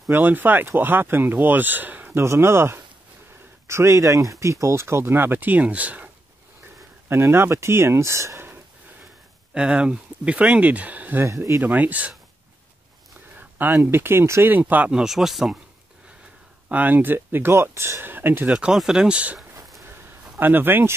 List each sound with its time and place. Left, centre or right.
0.1 s speech: right
2.2 s speech: right; by 6.0 s centre
7.1 s speech: right
9.5 s speech: centre
11.2 s speech: right
11.7 s speech: centre
13.4 s a sound: right
13.8 s speech: right
14.5 s speech: right
14.9 s speech: centre
16.6 s speech: centre
18.5 s speech: centre
19.9 s a sound: right